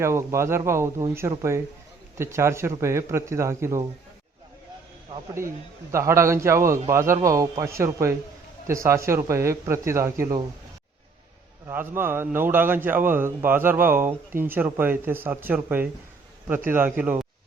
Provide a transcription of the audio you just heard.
आवक, बाजारभाव 200 रुपये ते 400 रुपये प्रति 10 किलो. पापडी 10 डागांची आवक, बाजारभाव 500 रुपये ते 600 रुपये प्रति 10 किलो. राजमा 9 डागांची आवक, बाजारभाव 300 रुपये ते 700 रुपये प्रति 10 किलो.